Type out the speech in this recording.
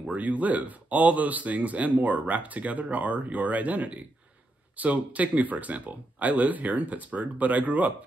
Where you live. All those things and more wrapped together are your identity. So take me, for example. I live here in Pittsburgh, but I grew up